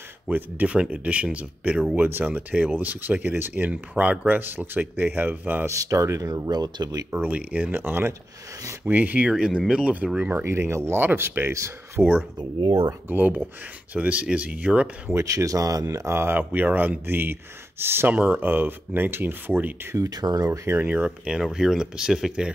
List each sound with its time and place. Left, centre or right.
0.3 s speech: right
2.0 s speech: right
5.7 s speech: right
6.3 s speech: right
7.1 s speech: right
9.3 s speech: centre
10.4 s speech: right
12.0 s speech: centre
15.1 s speech: right
20.0 s speech: right
20.4 s speech: right
20.7 s speech: right
21.4 s speech: centre